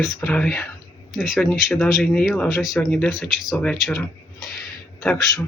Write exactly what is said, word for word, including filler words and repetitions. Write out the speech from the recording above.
Справі. Я сьогодні ще навіть і не їла, а вже сьогодні десять часов вечора. Так що.